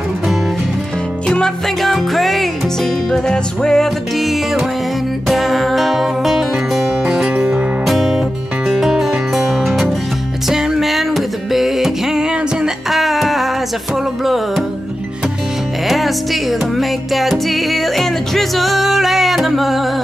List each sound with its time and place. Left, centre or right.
1.2 s music: centre
1.8 s music: centre
7.8 s music: centre
15.9 s music: centre